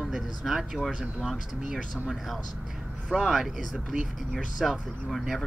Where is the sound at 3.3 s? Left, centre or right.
Centre.